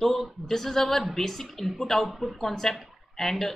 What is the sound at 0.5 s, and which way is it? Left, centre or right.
A woman's voice, centre.